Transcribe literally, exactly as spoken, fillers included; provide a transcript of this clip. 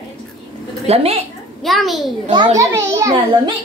Lami. Yummy. Oh, Yummy, yummy. Na, lami.